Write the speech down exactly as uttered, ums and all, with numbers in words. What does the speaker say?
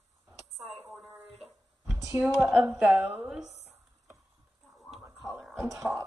So I ordered two of those. That llama collar on top.